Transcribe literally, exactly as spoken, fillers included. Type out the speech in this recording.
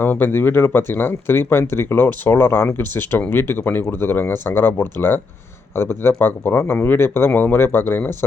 நம்ம இப்போ இந்த வீடியோவில் பார்த்தீங்கன்னா three point three kilo solar on grid system வீட்டுக்கு பண்ணி கொடுத்துக்குறோங்க சங்கராபுரத்தில். அதை பற்றி தான் பார்க்க போகிறோம். நம்ம வீடியோ இப்போ தான் முத முறையாக பார்க்குறீங்கன்னா.